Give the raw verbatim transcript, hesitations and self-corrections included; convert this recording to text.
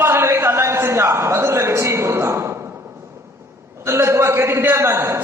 வைத்து அல்லாஹ் என்ன செஞ்சான்? பத்ர்ல வெற்றியை கொடுத்தான். முதல்ல துவா கேட்டுக்கிட்டே இருந்தாங்க.